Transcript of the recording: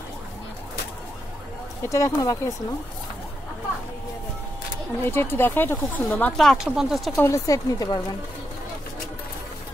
এটা দেখানো বাকি আছে না? আমি এটা একটু দেখাই, এটা খুব সুন্দর, মাত্র 850 টাকা হলে সেট নিতে পারবেন।